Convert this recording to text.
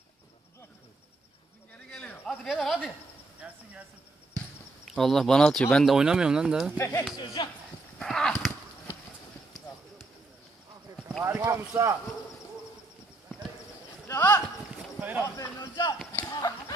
Geri geliyor. Hadi beyler hadi. Gelsin gelsin. Allah bana atıyor. Ben de oynamıyorum lan daha. Harika Musa. Aferin hocam.